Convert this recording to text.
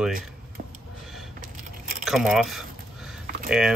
Come off. And